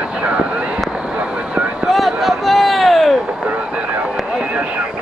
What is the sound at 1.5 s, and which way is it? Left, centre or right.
Vehicle, right.